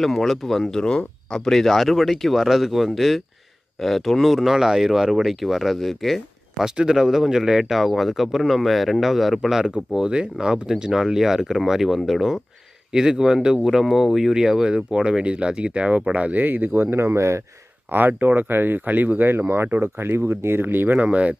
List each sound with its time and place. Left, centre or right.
0.0 s speech: centre
2.3 s speech: centre
6.6 s speech: centre
7.9 s speech: centre
9.9 s speech: centre
14.3 s speech: centre; by 16.4 s right
16.4 s speech: right
16.9 s speech: right
17.9 s speech: right
21.0 s speech: right